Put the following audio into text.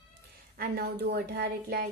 આ 9 દુ 18 એટલે.